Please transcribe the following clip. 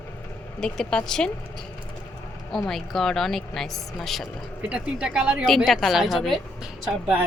দেখতে পাচ্ছেন? ও মাই গড, অনেক নাইস মাশাআল্লাহ। এটা তিনটা কালারই হবে। তিনটা colour হবে।